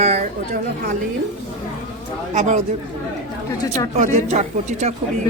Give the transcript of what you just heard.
আর ওটা হলো হালিম। আবার ওদের চটপটিটা খুবই।